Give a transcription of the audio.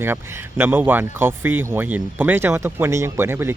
นะครับ Number One Coffee หัวหิน ผมไม่แน่ใจว่าทุกวันนี้ยังเปิดให้บริ